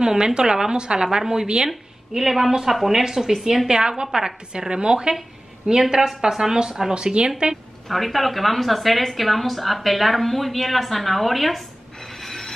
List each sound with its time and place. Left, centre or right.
0.0 s speech: centre
1.7 s a woman's voice: centre
6.9 s a woman's voice: right
7.9 s a woman's voice: centre
12.2 s a sound: centre